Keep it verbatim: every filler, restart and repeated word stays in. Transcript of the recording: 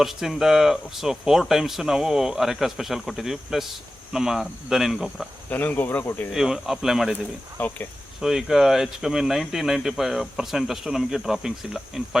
ವರ್ಷದಿಂದ so four times ನಾವು areca special ಕೊಟ್ಟಿದ್ದೀವಿ, ಪ್ಲಸ್ ನಮ್ಮ ದನಿನ್ ಗೊಬ್ಬರ. ದನದ ಗೊಬ್ಬರ ಕೊಟ್ಟಿದ್ದೀವಿ. ಇವು ಅಪ್ಲೈ ಮಾಡಿದ್ದೀವಿ. ಓಕೆ. ಸೊ ಈಗ ಹೆಚ್ಚು ಕಮ್ಮಿ ninety ninety five percent ಅಷ್ಟು ನಮಗೆ ಡ್ರಾಪಿಂಗ್ಸ್ ಇಲ್ಲ ಇನ್ ಫೈವ್.